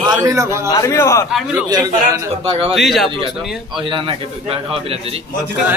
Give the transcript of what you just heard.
Army lover. Please आप लोग सुनिए। और हिराना के बाघवा बिरादरी।